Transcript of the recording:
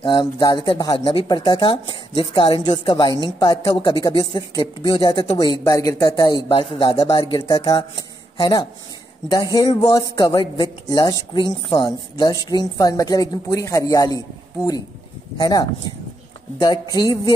ज़्यादातर भागना भी पड़ता था, जिस कारण जो उसका वाइंडिंग पाथ था वो कभी कभी उससे स्लिप भी हो जाता, तो वो एक बार गिरता था, एक बार से ज़्यादा बार गिरता था, है ना। The hill was covered with lush green ferns. Lush green fern मतलब एकदम पूरी हरियाली पूरी, है ना। The tree.